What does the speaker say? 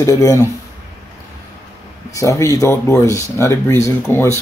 They do, you know. It's a eat outdoors, not the breeze will come more.